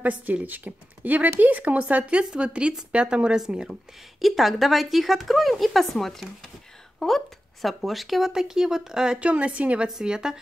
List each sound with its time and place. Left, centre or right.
0.0 s speech: right
3.3 s speech: centre
9.2 s speech: right
9.8 s speech: centre